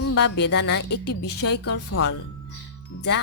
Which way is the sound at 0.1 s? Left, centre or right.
Left.